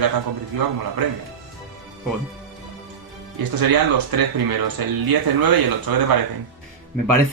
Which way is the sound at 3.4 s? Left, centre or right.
Right.